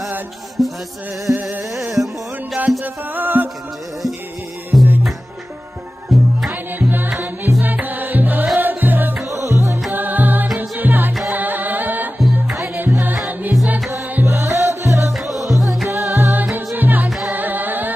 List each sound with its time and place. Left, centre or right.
0.6 s music: centre
1.3 s carnatic music: right
2.8 s music: right
4.7 s music: centre
6.1 s music: centre
6.5 s music: right
9.2 s music: right
9.8 s music: right
12.2 s music: centre
12.7 s music: right
15.1 s music: centre
15.9 s music: right